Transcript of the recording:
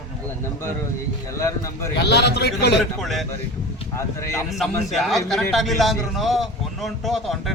ಅಲ್ಲ, ನಂಬರ್ ಎಲ್ಲಾರು ನಂಬರ್ ಎಲ್ಲಾರ ಹತ್ರ ಇಟ್ಕೊಳ್ಳಿ. ಇಟ್ಕೊಳ್ಳಿ. ಆ ಥರ ಏನು ನಮ್ದು ಯಾವ್ದು ಕನೆಕ್ಟ್ ಆಗ್ಲಿಲ್ಲ ಅಂದ್ರೂ 112 ಅಥವಾ 100.